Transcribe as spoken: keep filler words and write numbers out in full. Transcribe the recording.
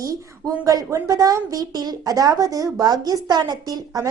உங்கள் ஒன்பதாம் வீட்டில், அதாவது பாக்யஸ்தானத்தில் அமர்.